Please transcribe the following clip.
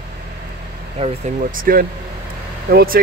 Everything looks good. And we'll take